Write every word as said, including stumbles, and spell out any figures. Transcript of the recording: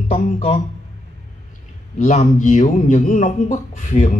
Tâm con, làm dịu những nóng bức phiền.